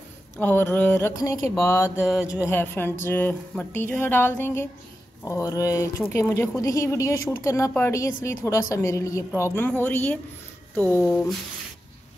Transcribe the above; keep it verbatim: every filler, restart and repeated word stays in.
और रखने के बाद जो है फ्रेंड्स मट्टी जो है डाल देंगे। और चूँकि मुझे ख़ुद ही वीडियो शूट करना पड़ रही है इसलिए थोड़ा सा मेरे लिए प्रॉब्लम हो रही है। तो।